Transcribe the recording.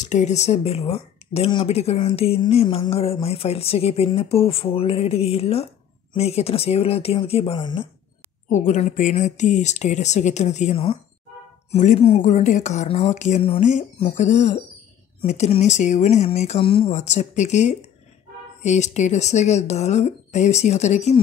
Status එක බැලුවා. දැන් අපිට කරන්න තියෙන්නේ මං අර my files එකේ පෙන්නපු ෆෝල්ඩර් එකට ගිහිල්ලා මේක එතන සේව් වෙලා තියෙනවද කියලා බලන්න. ඕගොල්ලන්ට පේනවා ඇති ස්ටේටස් එක එතන තියෙනවා. මුලින්ම ඕගොල්ලන්ට එක කාරණාවක් කියන්න ඕනේ. මොකද මෙතන මේ සේව් වෙන හැම එකම WhatsApp එකේ ඒ ස්ටේටස් එක දාලා පැය 24කින්.